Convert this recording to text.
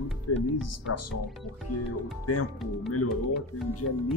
Muito felizes, Frasson, porque o tempo melhorou, tem um dia lindo.